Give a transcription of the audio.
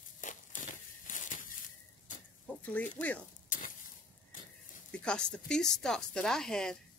Hopefully it will, because the few stalks that I had